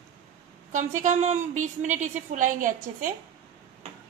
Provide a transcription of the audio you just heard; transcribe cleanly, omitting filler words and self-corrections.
कम से कम हम 20 मिनट इसे फुलाएंगे अच्छे से।